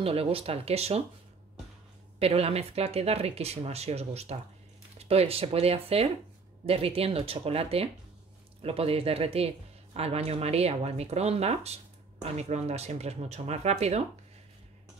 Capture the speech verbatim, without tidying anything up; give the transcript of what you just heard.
Le gusta el queso, pero la mezcla queda riquísima si os gusta. Pues se puede hacer derritiendo chocolate, lo podéis derretir al baño María o al microondas. Al microondas siempre es mucho más rápido.